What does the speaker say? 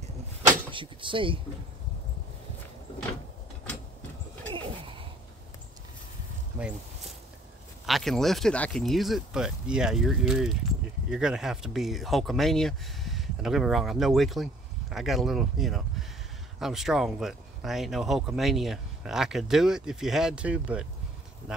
As you can see, I mean, I can lift it, I can use it, but yeah, you're gonna have to be Hulkamania. And don't get me wrong, I'm no weakling. I got a little, you know, I'm strong, but I ain't no Hulkamania. I could do it if you had to, but